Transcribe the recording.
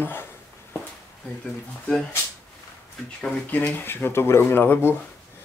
Tady to vidíte, trička mikiny, všechno to bude u mě na webu.